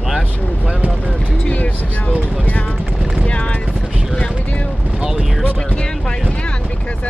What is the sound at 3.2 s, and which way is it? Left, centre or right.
Vehicle, left.